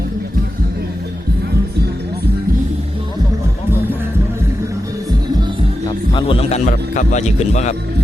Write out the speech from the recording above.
ครับมาลุ้นน้ำกันครับว่าจะขึ้นบ่ครับ